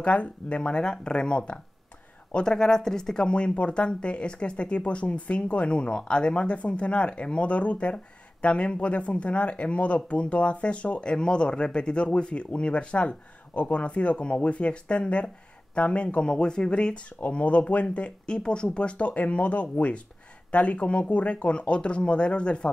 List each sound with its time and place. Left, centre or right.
0.0 s speech: left
17.2 s speech: left